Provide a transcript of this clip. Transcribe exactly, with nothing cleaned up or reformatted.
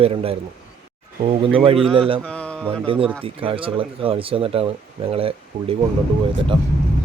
പേരുണ്ടായിരുന്നു. പോകുന്ന വഴിയിലെല്ലാം വണ്ടി നിർത്തി കാഴ്ചകളൊക്കെ കാണിച്ചു തന്നിട്ടാണ് ഞങ്ങളെ പുള്ളി കൊണ്ടുകൊണ്ട് പോയത് കേട്ടോ.